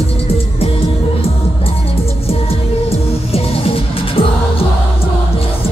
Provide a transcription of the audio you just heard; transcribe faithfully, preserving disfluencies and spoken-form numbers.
Never hold back, I'll tell you again.